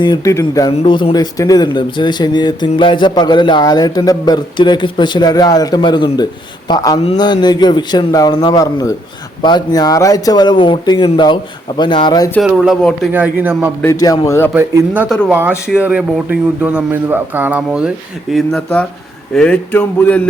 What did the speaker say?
നീട്ടിയിട്ടുണ്ട്, 2 ദിവസം കൂടി എക്സ്റ്റെൻഡ് ചെയ്തിട്ടുണ്ട്. പക്ഷേ തിങ്കളാഴ്ച പകരം ലാലേട്ടന്റെ ബർത്ത്ഡേക്ക് സ്പെഷ്യലായിട്ട് ലാലേട്ടൻ വരുന്നുണ്ട്. അപ്പം അന്ന് തന്നെയൊക്കെ എവിക്ഷൻ ഉണ്ടാവണമെന്നാണ് പറഞ്ഞത്. അപ്പോൾ ആ ഞായറാഴ്ച വരെ വോട്ടിംഗ് ഉണ്ടാവും. അപ്പോൾ ഞായറാഴ്ച വരെയുള്ള വോട്ടിംഗ് ആയിരിക്കും നമ്മൾ അപ്ഡേറ്റ് ചെയ്യാൻ പോകുന്നത്. അപ്പോൾ ഇന്നത്തെ ഒരു വാശിയേറിയ വോട്ടിംഗ് യുദ്ധം നമ്മൾ ഇന്ന് കാണാൻ പോകുന്നത്. ഇന്നത്തെ ഏറ്റവും പുതിയ.